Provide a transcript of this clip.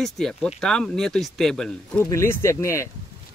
Листья, вот там нету стебель. Крупный листья не.